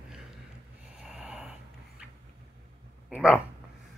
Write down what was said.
Bon.